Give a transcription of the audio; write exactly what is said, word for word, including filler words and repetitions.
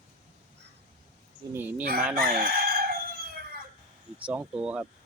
อยู่นี่มีหมาน้อย อีกสองตัวครับ